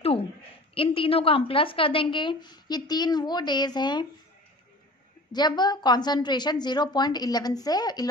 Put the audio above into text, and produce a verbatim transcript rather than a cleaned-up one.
To. इन तीनों को हम प्लस कर देंगे। ये तीन वो डेज हैं जब concentration zero point eleven से।